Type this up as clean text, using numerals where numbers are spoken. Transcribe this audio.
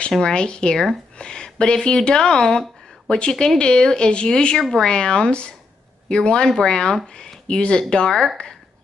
Right here. But if you don't, what you can do is use your browns, your one brown, use it dark.